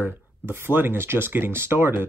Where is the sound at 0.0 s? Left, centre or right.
Right.